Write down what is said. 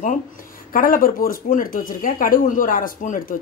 கடலைப்பருப்பு ஒரு ஸ்பூன் எடுத்து வச்சுருக்கேன். கடுகு உளுந்து ஒரு அரை ஸ்பூன் எடுத்து.